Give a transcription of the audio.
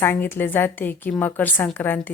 सांगितले जाते की मकर संक्रांती.